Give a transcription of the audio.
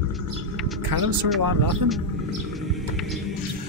Kind of sort of a lot of nothing.